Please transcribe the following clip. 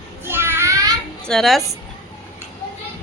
4. સરસ.